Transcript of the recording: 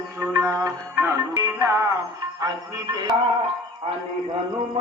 నను అగ్నిదేవ అని హనుమ.